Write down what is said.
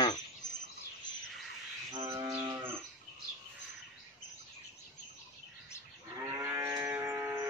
(no speech)